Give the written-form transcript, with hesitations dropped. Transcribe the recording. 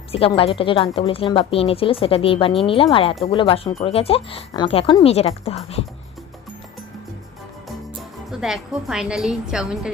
Capsicum গাজর টাজর আনতে বলেছিলাম, বাপি এনেছিল, সেটা দিয়েই বানিয়ে নিলাম। আর এতগুলো বাসন পড়ে গেছে, আমাকে এখন মেজে রাখতে হবে। তো দেখো ফাইনালি চাউমিনটা।